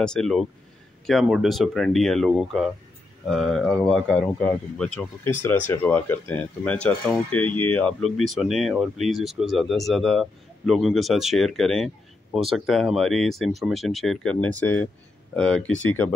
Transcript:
से लोग, क्या मोडस ऑपरेंडी है लोगों का, अगवाकारों का, बच्चों को किस तरह से अगवा करते हैं। तो मैं चाहता हूँ कि ये आप लोग भी सुनें और प्लीज़ इसको ज़्यादा से ज़्यादा लोगों के साथ शेयर करें। हो सकता है हमारी इस इंफॉर्मेशन शेयर करने से किसी का।